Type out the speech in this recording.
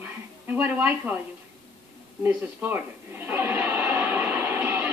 And what do I call you? Mrs. Porter.